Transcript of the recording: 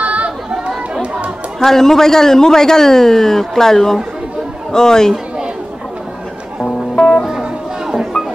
Hal, mo bai kal klalo. Oi.